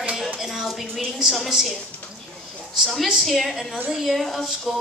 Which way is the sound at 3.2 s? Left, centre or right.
Centre.